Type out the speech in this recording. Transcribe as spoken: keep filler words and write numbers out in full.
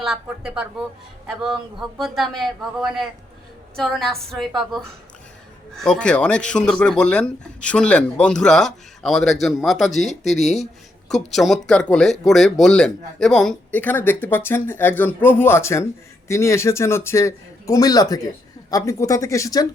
লাভ করতে পারবো এবং ভগবত ধামে ভগবানের চরণে আশ্রয় পাবো। ওকে, অনেক সুন্দর করে বললেন। শুনলেন বন্ধুরা, আমাদের একজন মাতাজি তিনি খুব চমৎকার করে করে বললেন। এবং এখানে দেখতে পাচ্ছেন একজন প্রভু আছেন, তিনি এসেছেন হচ্ছে কুমিল্লা থেকে। আপনি কোথা থেকে এসেছেন?